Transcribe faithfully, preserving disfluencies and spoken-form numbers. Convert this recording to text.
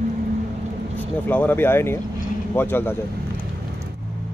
इसमें फ्लावर अभी आए नहीं है, बहुत जल्द आ जाएगा।